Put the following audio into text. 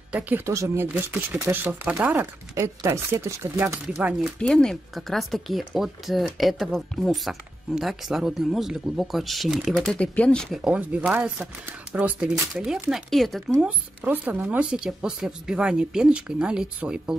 Таких тоже мне две штучки пришло в подарок. Это сеточка для взбивания пены, как раз-таки от этого мусса. Да, кислородный мусс для глубокого очищения. И вот этой пеночкой он взбивается просто великолепно. И этот мусс просто наносите после взбивания пеночкой на лицо. И